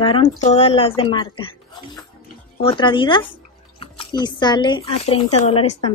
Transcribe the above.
Llevaron todas las de marca. Otra Adidas y sale a $30 también.